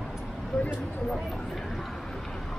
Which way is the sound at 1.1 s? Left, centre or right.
Centre.